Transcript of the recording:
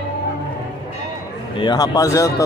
E a rapaziada tá